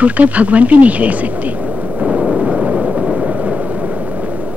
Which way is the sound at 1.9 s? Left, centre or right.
Right.